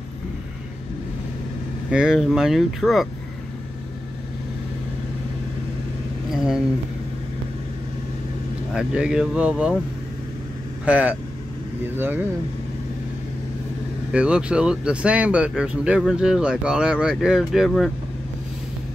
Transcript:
Here's my new truck. And I did get a Volvo. Hat. Yes, I do. It looks the same, but there's some differences. Like all that right there is different.